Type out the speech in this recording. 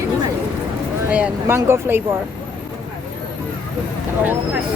Ayan, mango flavor.